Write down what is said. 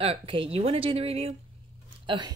Okay, you want to do the review? Oh.